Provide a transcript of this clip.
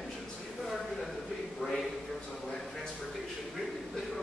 So you could argue that the big break in terms of land transportation really literally.